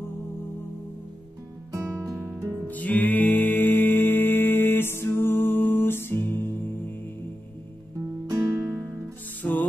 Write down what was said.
Jesus.